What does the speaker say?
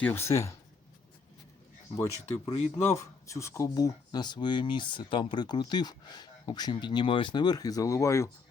Я все, бачите, приєднав цю скобу на своє місце, там прикрутив. В общем, піднімаюсь наверх і заливаю.